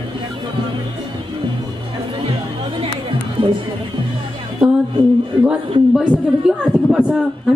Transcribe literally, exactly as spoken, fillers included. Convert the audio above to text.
भइसकेपछि यो आर्थिक वर्ष।